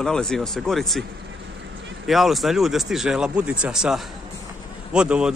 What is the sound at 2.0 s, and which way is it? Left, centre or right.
Speech, centre.